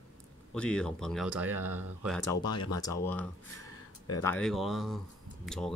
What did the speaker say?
好似同朋友仔啊，去下酒吧飲下酒啊，帶呢個啦，唔錯。